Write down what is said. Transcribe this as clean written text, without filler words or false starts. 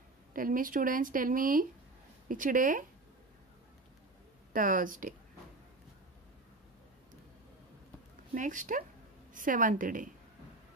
Tell me students, tell me which day? Thursday. Next, seventh day.